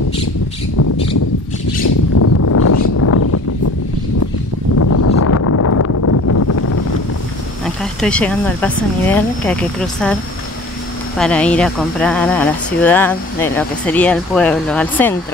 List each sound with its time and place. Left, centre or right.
2.1 s a sound: left
4.7 s vehicle: left
7.6 s speech: centre
11.1 s speech: centre